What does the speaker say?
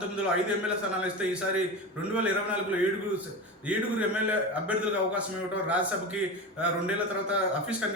19లో 5 MLA స్థానాలు ఇస్తే ఈసారి 2024లో ఏడుగురు ఎమ్మెల్యే అభ్యర్థులకు అవకాశం ఇవ్వడం, రాజ్యసభకి 2 ఏళ్ల తర్వాత అఫీషియల్.